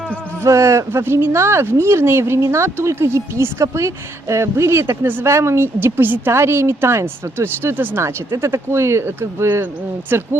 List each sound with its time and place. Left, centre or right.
0.4 s speech: right